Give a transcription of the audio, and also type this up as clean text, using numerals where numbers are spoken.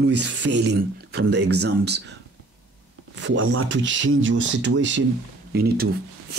Always failing from the exams. For Allah to change your situation, you need to.